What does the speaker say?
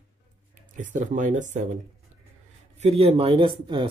इस तरफ -7, फिर ये माइनस।